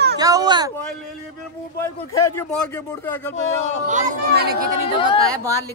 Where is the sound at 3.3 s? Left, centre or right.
Left.